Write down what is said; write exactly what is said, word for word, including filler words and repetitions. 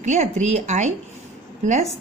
இல்லையா? Three i plus.